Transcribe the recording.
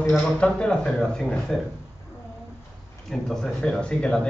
Velocidad constante, la aceleración es cero. Entonces cero. Así que la